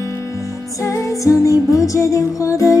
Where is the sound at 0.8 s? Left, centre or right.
Left.